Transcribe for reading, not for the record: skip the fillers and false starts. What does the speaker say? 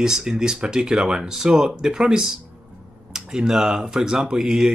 In this particular one. So the promise in, for example,